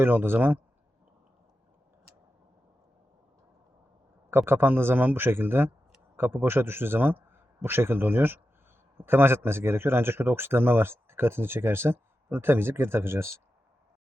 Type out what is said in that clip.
Böyle olduğu zaman, kapı kapandığı zaman bu şekilde, kapı boşa düştüğü zaman bu şekilde oluyor. Temas etmesi gerekiyor. Ancak şurada oksitlenme var. Dikkatinizi çekerse bunu temizleyip geri takacağız.